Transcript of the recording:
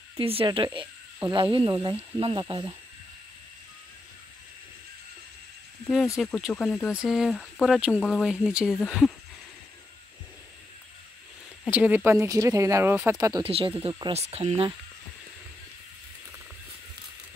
This year toh olai bi nolai, eman laga toh. Etu ase kuchu khan etu ase, pura jungle hoi niche te toh. Ajikali pani giri thakina aro fat fat uthi jai etu grass khan na.